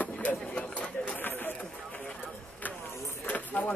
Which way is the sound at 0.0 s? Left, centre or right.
Left.